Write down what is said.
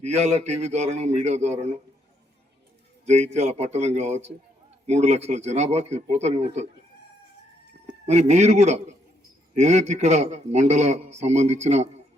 ఇవాళ టీవీ ద్వారాను మీడియా ద్వారాను జగిత్యాల పట్టణం కావచ్చు, 3 లక్షల జనాభాకి ఇది పోతూనే ఉంటుంది. మరి మీరు కూడా ఏదైతే ఇక్కడ మండల సంబంధించిన